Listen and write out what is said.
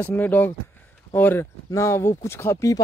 में डॉग, और ना वो कुछ खा पी।